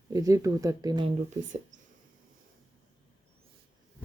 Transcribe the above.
ఇది 239 రూపీసే.